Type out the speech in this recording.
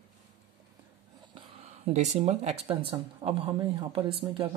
Decimal expansion. अब हमें यहाँ पर इसमें क्या